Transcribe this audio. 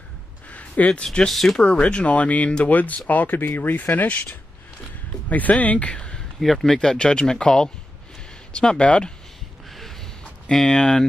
It's just super original. I mean, the woods all could be refinished, I think. You have to make that judgment call. It's not bad. And